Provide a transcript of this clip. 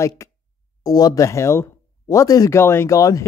Like, what the hell? What is going on?